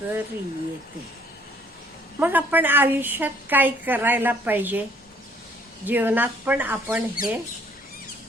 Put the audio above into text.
येते. मग आपण आयुष्यात काय करायला पाहिजे? जीवनात पण आपण हे.